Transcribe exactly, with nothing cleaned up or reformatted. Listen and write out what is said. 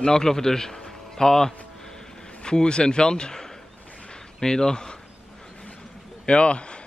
Nachgelaufen ist ein paar Fuß entfernt. Meter. Ja.